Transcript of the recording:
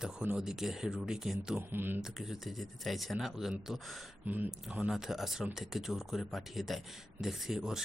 তখন ওদিকে রুডি কিন্তু কিছুতে যেতে চাইছে না, ও কিন্তু অনাথ আশ্রম থেকে জোর করে পাঠিয়ে দেয়। দেখছি ওর।